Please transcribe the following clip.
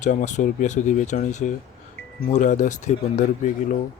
ઊંચામાં 100 રૂપિયા સુધી વેચાણી છે. મૂળા 10થી 15 રૂપિયા કિલો.